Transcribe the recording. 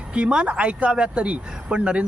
किमान ऐकाव्या तरी. पण नरेंद्र